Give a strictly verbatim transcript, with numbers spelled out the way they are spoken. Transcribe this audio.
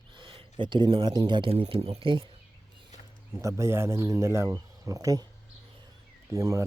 Ito rin ang ating gagamitin, okay? Antabayanan nyo na lang, okay? Ito yung mga